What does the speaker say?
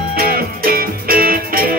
(no speech)